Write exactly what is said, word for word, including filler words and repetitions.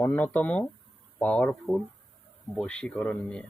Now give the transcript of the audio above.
অন্যতম পাওয়ারফুল বশীকরণ নিয়ে।